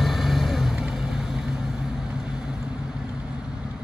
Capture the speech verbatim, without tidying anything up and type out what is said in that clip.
(no speech)